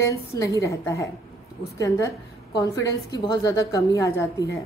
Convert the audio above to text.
नहीं रहता है, उसके अंदर कॉन्फिडेंस की बहुत ज़्यादा कमी आ जाती है।